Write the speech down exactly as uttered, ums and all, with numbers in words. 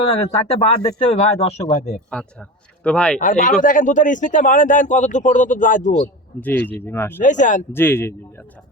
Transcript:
চারটে বার দেখতে হবে ভাই দর্শক ভাইদের। আচ্ছা, তো ভাই আর বারো দেখেন দুধের স্পিডটা মারেন, দেখেন কত দূর পর্যন্ত যায় দুধ। জি জি জি মাশাআল্লাহ। বুঝেছেন? জি জি জি জি, আচ্ছা।